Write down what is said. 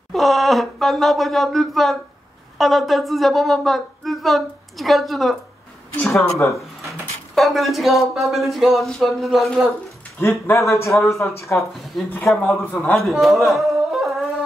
Ah, ben ne yapacağım lütfen. Anahtarsız yapamam ben. Lütfen çıkar şunu. Çık evimden. Ben böyle çıkamam, ben böyle çıkamam. Lütfen, lütfen, lütfen. Git nereden çıkarıyorsan çıkart. İntikam aldım sana hadi. Yallah.